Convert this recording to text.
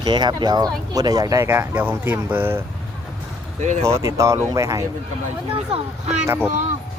เคครับ เดี๋ยวผู้ใดอยากได้ก็เดี๋ยวผมทิมเบอร์ โทรติดต่อลุงไปให้ เป็นกำไรชีวิต 2,000 ครับผม